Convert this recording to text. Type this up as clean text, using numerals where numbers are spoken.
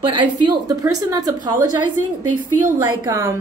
But I feel the person that's apologizing, they feel like